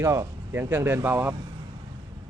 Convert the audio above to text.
ก็เสียงเครื่องเดินเบาครับ